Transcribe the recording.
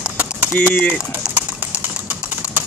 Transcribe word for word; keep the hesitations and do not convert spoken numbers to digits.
Ki.